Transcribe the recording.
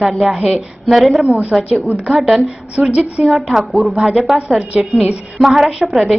आले आहे. नरेंद्र महोत्सवाचे उद्घाटन सुरजित सिंह ठाकूर, भाजपा सरचिटणीस, महाराष्ट्र प्रदेश.